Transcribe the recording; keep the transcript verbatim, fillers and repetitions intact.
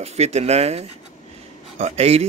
A fifty-nine, a eighty.